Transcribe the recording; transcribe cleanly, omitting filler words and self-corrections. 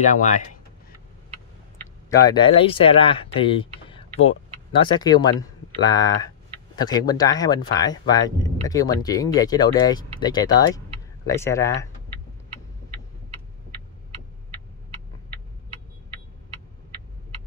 Ra ngoài. Rồi để lấy xe ra thì nó sẽ kêu mình là thực hiện bên trái hay bên phải, và nó kêu mình chuyển về chế độ D để chạy tới lấy xe ra.